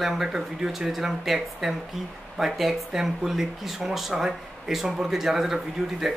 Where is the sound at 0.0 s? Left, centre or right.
Centre.